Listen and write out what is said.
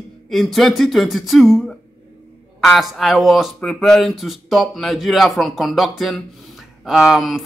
In 2022, as I was preparing to stop Nigeria from conducting